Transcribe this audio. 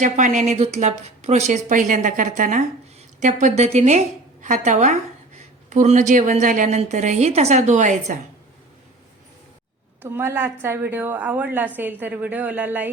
ज्या पाण्याने धुतला प्रोसेस पहिल्यांदा करताना, त्या पद्धतीने हा तवा पूर्ण जेवण झाल्यानंतरही तसा धुवायचा. तुम्हाला आजचा व्हिडिओ आवडला असेल तर व्हिडिओला लाईक.